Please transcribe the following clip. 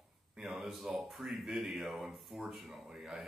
You know, this is all pre-video, unfortunately. I